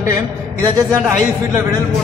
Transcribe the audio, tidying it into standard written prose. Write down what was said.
అంటే ఇది వచ్చేసి అంటే 5 ఫీట్ల వెడల్పు.